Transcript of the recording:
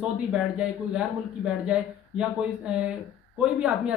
Saudi बैठ जाए, कोई गैर मुल्की बैठ जाए या कोई भी आदमी।